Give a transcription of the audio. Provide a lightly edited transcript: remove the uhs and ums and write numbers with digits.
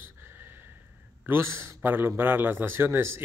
Luz para alumbrar las naciones.